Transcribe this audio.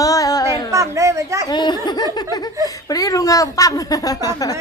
ແລ່ນປ້ຳເລີຍບໍ່ຈັກ. ພໍດີລຸງເຮີມປ້ຳ. ປ້ຳເລີ